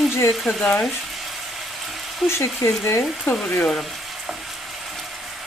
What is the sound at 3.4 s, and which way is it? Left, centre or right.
Speech, left.